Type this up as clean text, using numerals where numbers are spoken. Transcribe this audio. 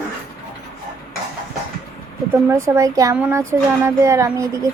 তো তোমরা সবাই কেমন আছো জানাবে। আর আমি এদিকে।